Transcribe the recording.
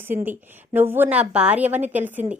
నువ్వు నా భార్యవని తెలిసింది.